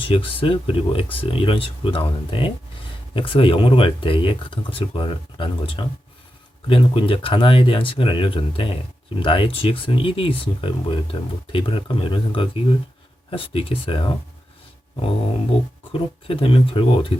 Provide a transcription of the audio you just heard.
gx 그리고 x 이런 식으로 나오는데 x가 0으로 갈 때의 극한값을 구하라는 거죠. 그래놓고 이제 가나에 대한 식을 알려줬는데 지금 나의 gx는 1이 있으니까 뭐 일단 뭐 대입을 할까 뭐 이런 생각을 할 수도 있겠어요. 뭐 그렇게 되면 결과 어떻게